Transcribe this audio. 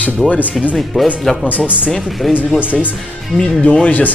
Bastidores que o Disney Plus já alcançou 103,6 milhões de